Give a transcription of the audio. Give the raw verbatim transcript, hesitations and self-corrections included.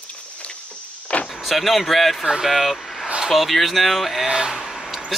So I've known Brad for about twelve years now, and this